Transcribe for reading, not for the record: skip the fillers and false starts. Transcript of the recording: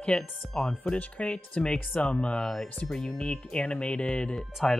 kits on Footage Crate to make some super unique animated title.